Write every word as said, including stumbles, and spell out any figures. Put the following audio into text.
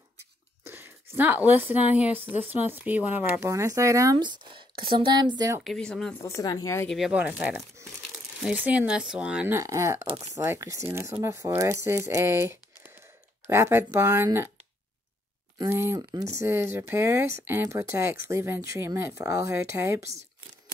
It's not listed on here, so this must be one of our bonus items. 'Cause sometimes they don't give you something that's listed on here, they give you a bonus item. We've seen this one. It looks like we've seen this one before. This is a Rapid Bond. This is repairs and protects leave-in treatment for all hair types.